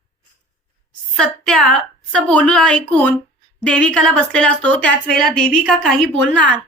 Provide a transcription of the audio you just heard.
सत्याचं बोलून ऐकून देविकाला बसलेला असतो. त्याच वेळेला देविका काही बोलणार.